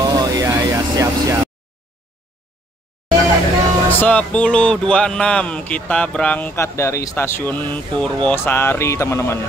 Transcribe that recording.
Oh iya iya, siap siap. 10.26 kita berangkat dari stasiun Purwosari teman-teman.